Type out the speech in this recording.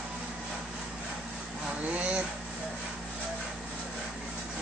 A ver.